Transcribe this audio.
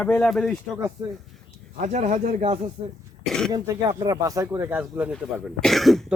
Available stock আছে, হাজার হাজার গাছ আছে, সেখান থেকে আপনারা বাছাই করে গাছগুলো নিতে পারবেন। তো।